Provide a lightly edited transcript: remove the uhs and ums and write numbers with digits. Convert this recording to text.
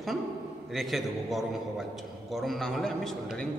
রেখে দেবো গরম হওয়ার জন্য। গরম না হলে আমি সোল্ডারিং।